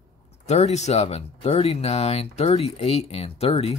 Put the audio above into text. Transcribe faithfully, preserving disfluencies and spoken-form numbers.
thirty-seven, thirty-nine, thirty-eight, and thirty.